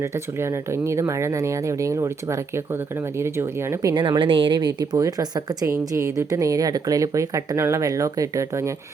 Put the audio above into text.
ഇട്ട ചുള്ളിയാണ് കേട്ടോ. ഇനി ഇത് മഴ നനയാതെ എവിടെയെങ്കിലും ഒടിച്ച് പറക്കിയൊക്കെ ഒതുക്കണം, വലിയൊരു ജോലിയാണ്. പിന്നെ നമ്മൾ നേരെ വീട്ടിൽ പോയി ഡ്രസ്സൊക്കെ ചേഞ്ച് ചെയ്തിട്ട് നേരെ അടുക്കളയിൽ പോയി കട്ടനുള്ള വെള്ളമൊക്കെ ഇട്ട് കേട്ടോ ഞാൻ.